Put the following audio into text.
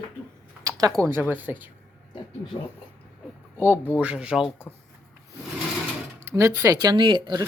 Так он же висить. Та ту жалко. О Боже, жалко. Не це, тяни.